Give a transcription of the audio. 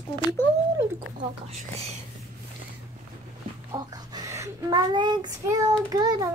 Oh gosh. Oh, my legs feel good.